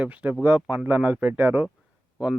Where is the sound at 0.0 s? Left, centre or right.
Right.